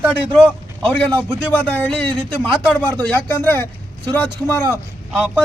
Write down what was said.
ಮಾತಾಡಿದ್ರು. ಅವ್ರಿಗೆ ನಾವು ಬುದ್ಧಿವಾದ ಹೇಳಿ ಈ ರೀತಿ ಮಾತಾಡಬಾರ್ದು. ಯಾಕಂದ್ರೆ ಶಿವರಾಜ್ ಕುಮಾರ್ ಅಪ್ಪ.